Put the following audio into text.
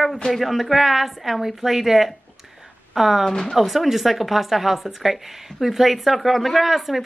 We played it on the grass, and we played it, oh, someone just cycled past our house, that's great. We played soccer on the grass and we